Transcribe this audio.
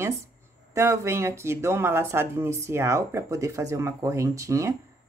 Então, eu venho aqui, dou uma laçada inicial pra poder fazer uma correntinha.